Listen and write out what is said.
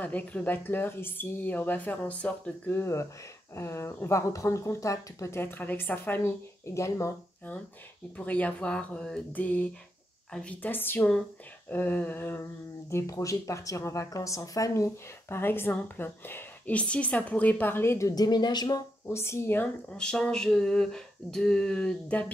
Avec le bateleur ici, on va faire en sorte que on va reprendre contact peut-être avec sa famille également. Hein. Il pourrait y avoir des invitations, des projets de partir en vacances en famille, par exemple. Ici, ça pourrait parler de déménagement aussi. Hein. On change d'habitat.